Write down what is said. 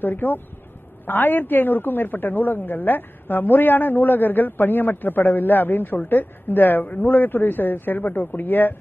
வரைக்கும் 1500க்கும் மேற்பட்ட நூலகங்கள்ல முறையான நூலகர்கள் பணியமர்த்தப்படவில்லை அப்படின்னு சொல்லிட்டு இந்த நூலகத்துறை செயல்பட்டு வரக்கூடிய